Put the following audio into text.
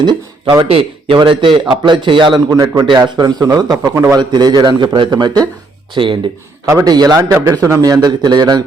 కాబట్టి ఎవరైతే apply చేయాలనుకున్నటువంటి aspirants ఉన్నారో తప్పకుండా వాళ్ళకి తెలియజేయడానికి ప్రయత్నం అయితే చేయండి. కాబట్టి ఎలాంటి అప్డేట్స్ ఉన్నా మీ అందరికీ తెలియజేయడానికి.